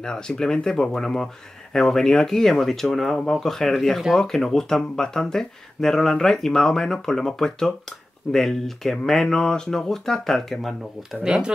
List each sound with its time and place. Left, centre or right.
0.0 s speech: centre
11.3 s speech: centre